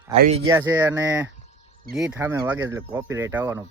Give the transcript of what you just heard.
આવી ગયા છે અને ગીત સામે વાગે એટલે કોપીરાઇટ આવવાનું.